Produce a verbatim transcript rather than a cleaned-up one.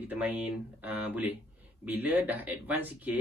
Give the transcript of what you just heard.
Kita main uh, boleh. Bila dah advance sikit.